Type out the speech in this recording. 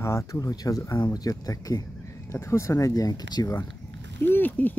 Hátul, hogyha az álmot jöttek ki. Tehát 21 ilyen kicsi van.